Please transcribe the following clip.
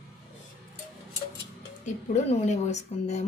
ఇప్పుడు నూనె పోసుకుందాము.